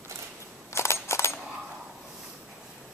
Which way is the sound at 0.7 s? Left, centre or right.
Left.